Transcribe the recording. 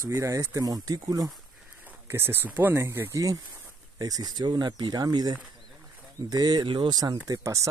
Subir a este montículo que se supone que aquí existió una pirámide de los antepasados.